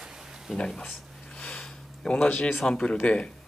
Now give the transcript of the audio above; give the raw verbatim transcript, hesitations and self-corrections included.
になります。で、同じサンプルで。